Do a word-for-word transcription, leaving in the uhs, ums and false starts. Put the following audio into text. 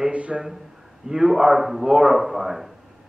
You are glorified.